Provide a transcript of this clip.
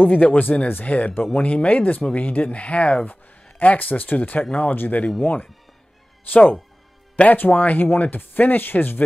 Movie that was in his head, but when he made this movie, he didn't have access to the technology that he wanted. So that's why he wanted to finish his